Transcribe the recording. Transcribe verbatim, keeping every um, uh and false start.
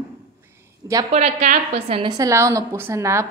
Ya por acá, pues en ese lado no puse nada.